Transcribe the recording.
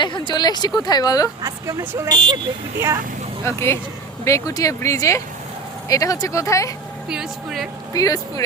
এখন চলে এসেছি কোথায় বলো? আজকে আমরা চলে আসছি বেকুটিয়া। ওকে, বেকুটিয়া ব্রিজে। এটা হচ্ছে কোথায়? পিরোজপুরে। পিরোজপুরে।